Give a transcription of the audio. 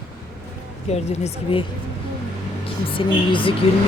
Gördüğünüz gibi kimsenin yüzü gülmüyor.